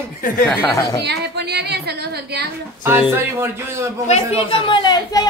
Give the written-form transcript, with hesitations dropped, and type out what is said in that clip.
Ya se ponía bien celoso el diablo. Sí. Ay, sorry for you, no me pongo Pues sí, celoso. como le decía.